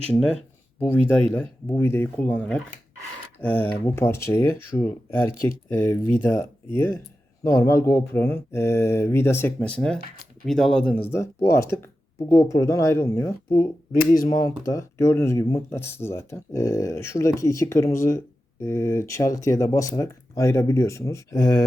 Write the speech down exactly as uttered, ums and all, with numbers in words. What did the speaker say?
İçinde bu vida ile bu vidayı kullanarak e, bu parçayı, şu erkek e, vidayı normal GoPro'nun e, vida sekmesine vidaladığınızda bu artık bu GoPro'dan ayrılmıyor. Bu release mount da gördüğünüz gibi mıknatıslı zaten. E, şuradaki iki kırmızı e, çeltiye de basarak ayırabiliyorsunuz. E,